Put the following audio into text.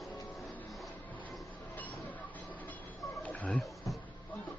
Okay.